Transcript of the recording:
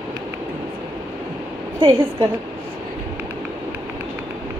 तेज कर।